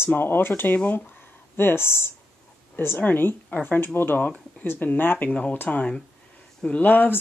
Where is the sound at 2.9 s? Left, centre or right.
Left.